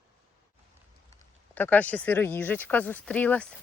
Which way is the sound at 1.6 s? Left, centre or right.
Centre.